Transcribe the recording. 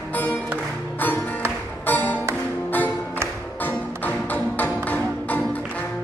(no speech)